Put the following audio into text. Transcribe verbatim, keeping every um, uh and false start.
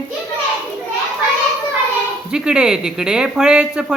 जिकडे तिकडे फळेच फळे.